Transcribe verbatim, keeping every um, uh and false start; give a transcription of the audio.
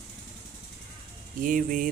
E V.